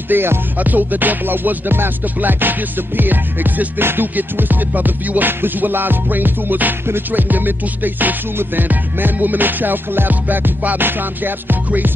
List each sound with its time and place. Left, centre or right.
0.1 s music: right
0.6 s music: right